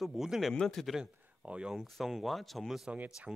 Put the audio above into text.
또 모든 렘넌트들은 영성과 전문성의